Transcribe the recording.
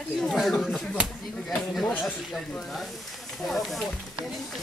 Most.